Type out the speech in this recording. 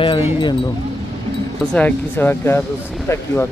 Vaya vendiendo. Entonces aquí se va a quedar Rosita, aquí va a